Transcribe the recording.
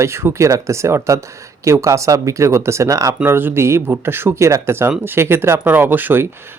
শুকিয়ে রাখতেছে, অর্থাৎ কেউ কাঁচা বিক্রি করতেছে না। আপনারা যদি ভুট্টা শুকিয়ে রাখতে চান সেক্ষেত্রে আপনারা অবশ্যই